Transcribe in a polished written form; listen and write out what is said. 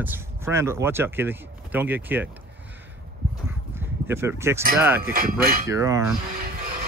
Its friend, watch out, Kaylee. Don't get kicked. If it kicks back, it could break your arm.